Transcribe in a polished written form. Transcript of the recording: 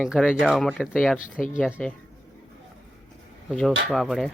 ઘરે જવા માટે તૈયાર થઈ ગયા છે. જોશું આપણે.